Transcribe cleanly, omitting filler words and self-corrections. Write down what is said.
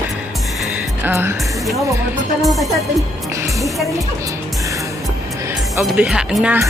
Ah. Og diha na.